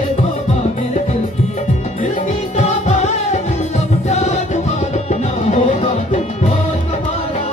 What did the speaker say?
तौबा मेरे दिल की तौबा है दिल अब क्या तुम्हारा ना होगा तुमको।